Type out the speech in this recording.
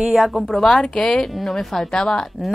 A comprobar que no me faltaba nada.